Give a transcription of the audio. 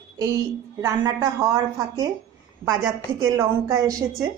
এই রান্নাটা হওয়ার ফাঁকে বাজার থেকে লঙ্কা এসেছে।